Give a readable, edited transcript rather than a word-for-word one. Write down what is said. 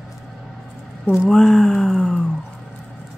Wow.